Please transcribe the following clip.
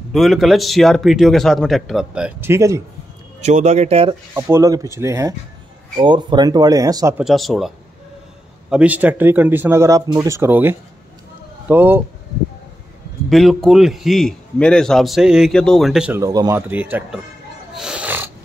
Dual clutch CRPTO के साथ में ट्रैक्टर आता है, ठीक है जी। 14 के टायर अपोलो के पिछले हैं और फ्रंट वाले हैं 750 16। अब इस ट्रैक्टर की कंडीशन अगर आप नोटिस करोगे तो बिल्कुल ही मेरे हिसाब से 1 या 2 घंटे चल रहा होगा मात्र ये ट्रैक्टर।